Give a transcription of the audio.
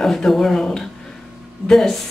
Of the world. This